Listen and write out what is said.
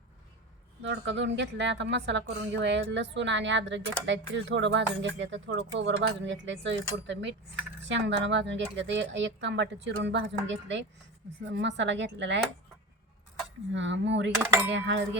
दोडका धुवून घेतलाय. आता मसाला करून घेऊया. लसूण आणि अद्रक घेतलाय, तीळ थोडं भाजून घेतले, तर थोडं खोबरं भाजून घेतलंय, चवीपुरतं मीठ, शेंगदाणा भाजून घेतले, तर एक टमाटर चिरून भाजून घेतलंय. मसाला घेतलेला आहे, मोहरी घेतलेली आहे, हळद.